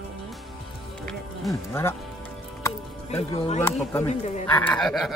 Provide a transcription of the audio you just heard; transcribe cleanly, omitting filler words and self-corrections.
Wala. Thank you everyone for coming.